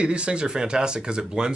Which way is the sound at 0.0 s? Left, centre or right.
Right.